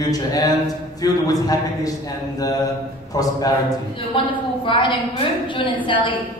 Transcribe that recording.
Future and filled with happiness and prosperity. The wonderful bride and groom, Jun and Sally.